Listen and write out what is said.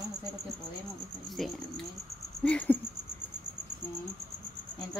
Vamos a hacer lo que podemos, dijo. Sí. Sí.